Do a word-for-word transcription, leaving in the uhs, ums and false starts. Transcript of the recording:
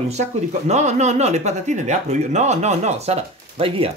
Un sacco di cose. No, no, no, le patatine le apro io. No, no, no, Sara, vai via.